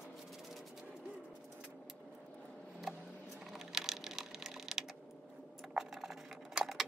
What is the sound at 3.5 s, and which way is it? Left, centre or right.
Splinter, centre.